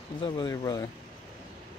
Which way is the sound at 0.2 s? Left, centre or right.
Centre.